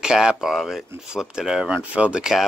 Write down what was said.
Cap of it and flipped it over and filled the cap.